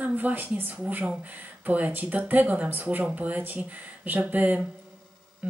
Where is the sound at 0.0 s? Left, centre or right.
Right.